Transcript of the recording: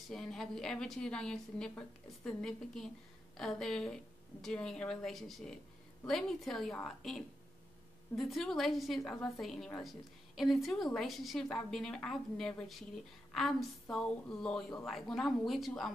Have you ever cheated on your significant other during a relationship? Let me tell y'all, in the two relationships, I was about to say any relationships. In the two relationships I've been in, I've never cheated. I'm so loyal. Like, when I'm with you, I'm